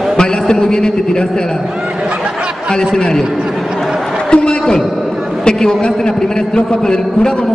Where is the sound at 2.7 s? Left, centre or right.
Centre.